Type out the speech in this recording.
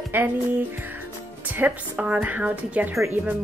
Any tips on how to get her even